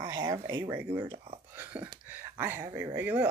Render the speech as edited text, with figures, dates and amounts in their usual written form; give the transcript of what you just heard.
I have a regular job. I have a regular